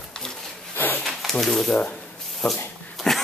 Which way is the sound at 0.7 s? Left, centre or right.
Left.